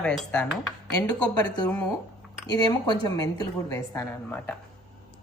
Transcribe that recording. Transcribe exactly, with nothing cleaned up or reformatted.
వేస్తాను. ఎండు కొబ్బరి తురుము, ఇదేమో కొంచెం మెంతులు కూడా వేస్తాను అనమాట.